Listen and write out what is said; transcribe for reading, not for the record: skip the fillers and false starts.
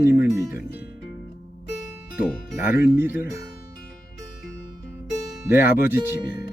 님을 믿으니 또 나를 믿으라. 내 아버지 집에